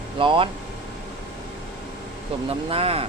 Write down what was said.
ร้อน สมน้ำหน้า